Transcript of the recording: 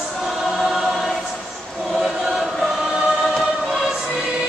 Fight for the ramparts.